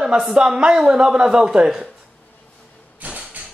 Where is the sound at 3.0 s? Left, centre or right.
Right.